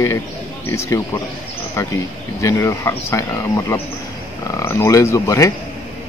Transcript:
इसके ऊपर, ताकि जनरल मतलब नॉलेज जो बढ़े।